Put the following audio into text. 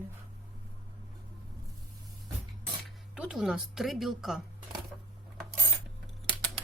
Тут у нас 3 білка.